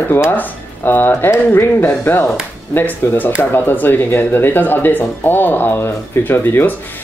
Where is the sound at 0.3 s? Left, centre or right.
Left.